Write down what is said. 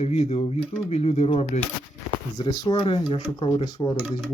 Відео в Ютубі люди роблять з ресори. Я шукав ресору, десь.